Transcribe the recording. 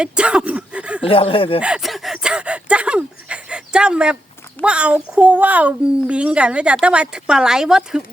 จ้ำ เรียนเลยเด้อ จ้ำแบบว่าเอาคู่ว่าเอาบิงกันไว้จ้ะแต่ว่าปลาไหลว่าถือ